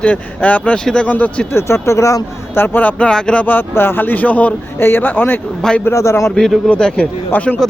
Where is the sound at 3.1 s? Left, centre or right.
Centre.